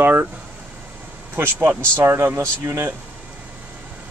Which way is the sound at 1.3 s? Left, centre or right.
Right.